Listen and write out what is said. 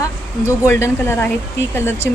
जो golden colour आहे ती कलरची.